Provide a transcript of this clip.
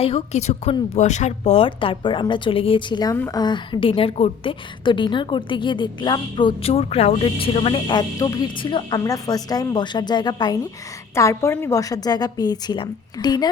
যাই হোক, কিছুক্ষণ বসার পর তারপর আমরা চলে গিয়েছিলাম ডিনার করতে। তো ডিনার করতে গিয়ে দেখলাম প্রচুর ক্রাউডেড ছিল, মানে এত ভিড় ছিল, আমরা ফার্স্ট টাইম বসার জায়গা পাইনি। তারপর আমি বসার জায়গা পেয়েছিলাম। ডিনার।